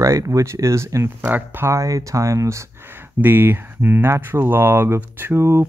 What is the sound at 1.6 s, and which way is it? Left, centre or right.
Speech, right.